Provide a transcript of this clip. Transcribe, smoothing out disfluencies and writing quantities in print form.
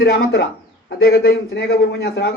രാമത്തറ, അദ്ദേഹത്തെയും സ്നേഹപൂർവ്വം ഞാൻ